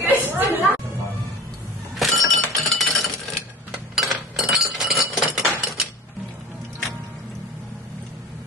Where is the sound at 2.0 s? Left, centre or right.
Centre.